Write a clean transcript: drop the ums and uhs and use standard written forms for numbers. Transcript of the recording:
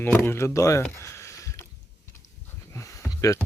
Воно виглядає. 5.